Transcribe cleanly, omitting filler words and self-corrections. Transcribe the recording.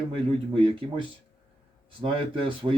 Людьми, якимось, знаєте, своїми.